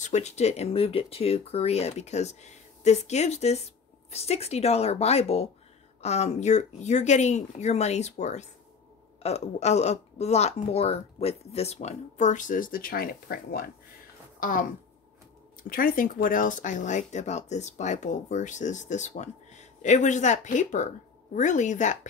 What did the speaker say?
Switched it and moved it to Korea, because this gives this $60 Bible, you're getting your money's worth a lot more with this one versus the China print one. I'm trying to think what else I liked about this Bible versus this one. It was that paper, really, that.